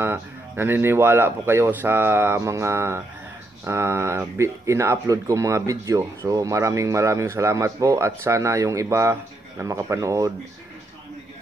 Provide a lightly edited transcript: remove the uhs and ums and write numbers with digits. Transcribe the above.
Naniniwala po kayo sa mga ina-upload ko mga video. So maraming maraming salamat po at sana yung iba na makapanood.